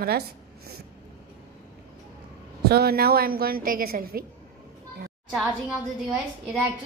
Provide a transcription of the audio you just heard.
So now I'm going to take a selfie. Charging of the device, it actually